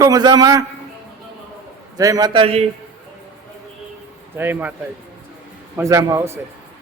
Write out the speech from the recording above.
મજામાં? જય માતાજી, જય માતાજી. મજામાં આવશે.